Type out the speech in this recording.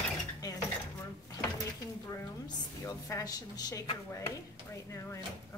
And we're hand making brooms the old-fashioned shaker way. Right now I'm